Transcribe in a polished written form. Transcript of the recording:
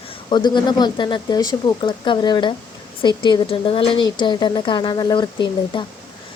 ഒതുങ്ങുന്ന പോലെ തന്നെ അത്യാവശ്യം പൂക്കളൊക്കെ അവരവിടെ സെറ്റ് ചെയ്തിട്ടുണ്ട്. നല്ല നീറ്റായിട്ട് തന്നെ കാണാൻ നല്ല വൃത്തിയുണ്ട് കേട്ടോ.